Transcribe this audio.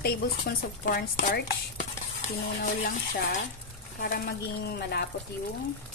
Tablespoons of cornstarch. Tinunaw lang siya para maging malapot yung